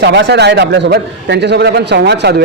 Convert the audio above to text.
सभासद आहेत आपल्यासोबत, त्यांच्यासोबत आपण संवाद साधूया.